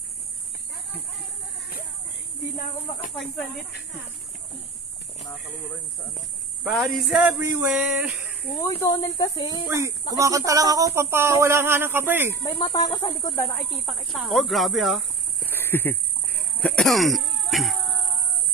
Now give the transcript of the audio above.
Hindi na ako makapagsalita. Nakakalula yung sa ano. Bodies everywhere. Uy, Donald kasi. Uy, kumakanta lang ako, pampawala nga ng kaba eh. May mata ko sa likod na, nakikita kita. Oh, grabe ah.